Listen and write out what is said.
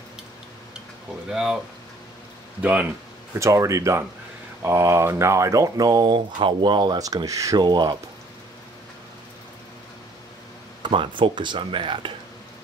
Pull it out. Done. It's already done. Now I don't know how well that's going to show up. Come on, focus on that.